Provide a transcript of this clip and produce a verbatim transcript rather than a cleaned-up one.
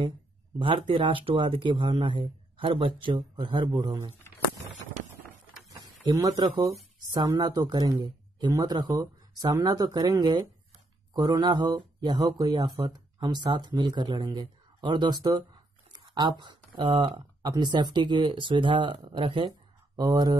भारतीय राष्ट्रवाद की भावना है हर बच्चों और हर बूढ़ों में। हिम्मत रखो, सामना तो करेंगे, हिम्मत रखो, सामना तो करेंगे, कोरोना हो या हो कोई आफत, हम साथ मिलकर लड़ेंगे। और दोस्तों, आप आ, अपनी सेफ्टी की सुविधा रखें और।